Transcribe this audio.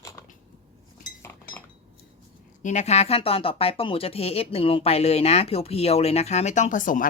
นี่นะคะ ขั้นตอนต่อไปป้าหมูจะเท F1 ลงไปเลยนะ เพียวๆเลยนะคะ ไม่ต้องผสม